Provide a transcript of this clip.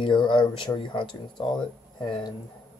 Video I will show you how to install it and